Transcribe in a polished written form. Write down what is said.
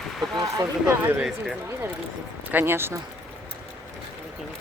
Потому что сонце тоже еврейское. Конечно.